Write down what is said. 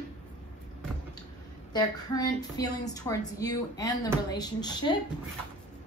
Their current feelings towards you and the relationship.